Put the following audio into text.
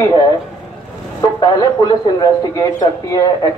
है तो पहले पुलिस इन्वेस्टिगेट करती है।